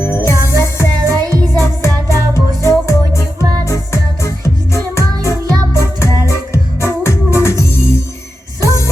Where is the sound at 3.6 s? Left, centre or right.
Left.